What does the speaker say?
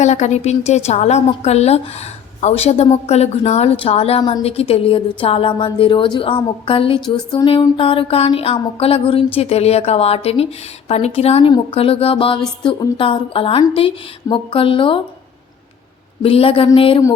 కనిపించే చాలా మొక్కల్లో ఔషధ మొక్కల గుణాలు చాలామందికి తెలియదు. చాలామంది రోజు ఆ మొక్కల్ని చూస్తూనే ఉంటారు. కానీ ఆ మొక్కల గురించి తెలియక వాటిని పనికిరాని మొక్కలుగా భావిస్తూ ఉంటారు. అలాంటి మొక్కల్లో బిళ్ళగన్నేరు.